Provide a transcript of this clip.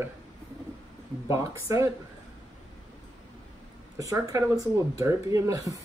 Box set. The shark kind of looks a little derpy in that.